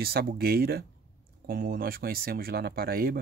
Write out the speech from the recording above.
Sabugueira, como nós conhecemos lá na Paraíba.